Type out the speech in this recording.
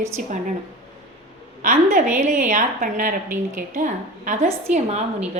முயற்சி பண்ணணும். அந்த வேலையை யார் பண்ணார் அப்படின்னு கேட்டால் அகஸ்திய மாமுனிவர்.